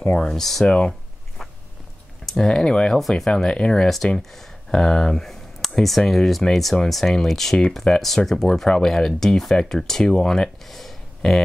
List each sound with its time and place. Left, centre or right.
0.2 s speech: centre
0.7 s speech: centre
2.2 s speech: centre
3.0 s speech: centre
3.3 s speech: centre
7.8 s speech: left
8.3 s speech: centre